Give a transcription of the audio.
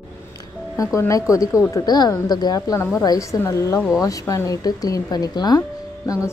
கொஞ்ச நேரம் கொதிக்க விட்டுட்டு அந்த கேப்பில் நம்ம ரைஸை நல்லா வாஷ் பண்ணிவிட்டு க்ளீன் பண்ணிக்கலாம். நாங்கள்.